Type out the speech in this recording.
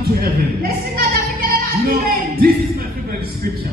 To heaven. Lexi nga ta fikelela etilweni. This is my favorite scripture.